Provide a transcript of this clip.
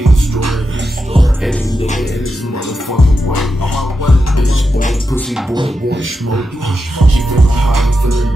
Destroy any nigga in his motherfucking way. Bitch boy, pussy boy, want smoke. She feeling hot, feeling.